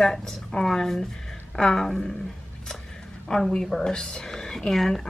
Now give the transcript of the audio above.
Set on Weverse, and